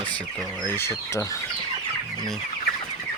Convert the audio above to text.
আছে। তো এই শেডটা আমি।